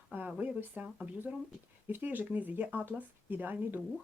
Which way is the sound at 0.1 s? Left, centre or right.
Right.